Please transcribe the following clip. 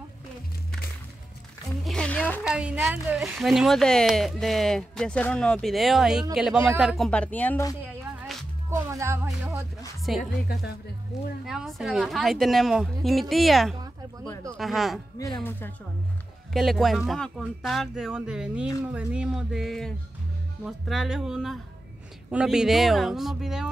Venimos caminando. Venimos de hacer unos videos ahí que les vamos a estar compartiendo. Sí, ahí van a ver cómo andábamos ahí los otros. Sí. Qué rica esta frescura. Sí, ahí tenemos. Y mi tía. Ajá. Miren, muchachones. ¿Qué le cuenta? Vamos a contar de dónde venimos. Venimos de mostrarles unos videos. Unos videos.